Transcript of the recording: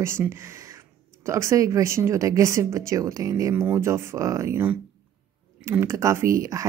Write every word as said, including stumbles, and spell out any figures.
तो अक्सर एग्रेशन जो होता है, एग्रेसिव बच्चे होते हैं, their modes of you know उनका काफ़ी।